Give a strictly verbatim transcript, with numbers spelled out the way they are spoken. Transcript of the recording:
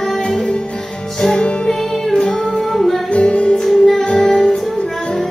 ฉันไม่รู้ว่ามันจะนานเท่าไร